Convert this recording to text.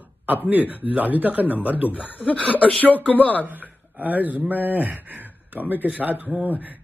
अपनी ललिता का नंबर दूंगा। Ashok Kumar. आज मैं टॉमी के साथ हूँ।